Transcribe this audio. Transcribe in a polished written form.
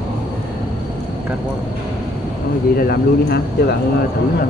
Catwalk. Thôi vậy là làm luôn đi ha, cho bạn thử.